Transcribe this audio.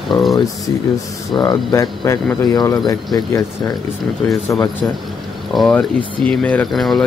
और इसी के साथ बैकपैक में तो ये वाला बैकपैक ही अच्छा है, इसमें तो ये सब अच्छा है। और इसी में रखने वाला।